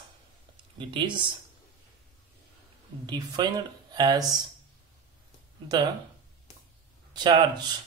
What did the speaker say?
It is defined as the charge.